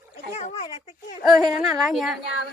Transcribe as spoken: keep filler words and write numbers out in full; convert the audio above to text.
ไอ้เจ้าไว้ละตะเกียบ เออเห็นนั่นน่ะละเนี้ย ยาว